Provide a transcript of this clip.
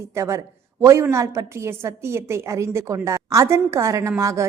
ஓய்வு நாள் பற்றிய சத்தியத்தை அறிந்து கொண்டார். அதன் காரணமாக.